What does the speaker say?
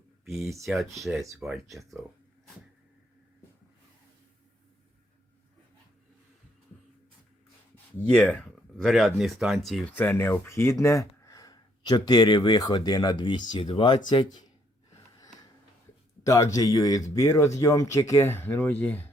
56 ватт-часов. Є в зарядній станції все необхідне. 4 виходи на 220. Також USB розйомчики, друзі.